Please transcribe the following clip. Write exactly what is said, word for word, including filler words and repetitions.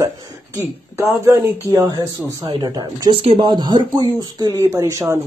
कि काव्या ने किया है सुसाइड अटेम्प्ट, जिसके बाद हर कोई उसके लिए परेशान।